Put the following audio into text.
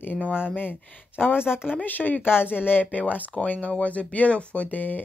You know what I mean? So I was like, let me show you guys a little bit what's going on. It was a beautiful day.